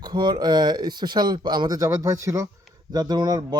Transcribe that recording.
Special আমাদের জাভেদ ভাই ছিল, যাদের ওনার।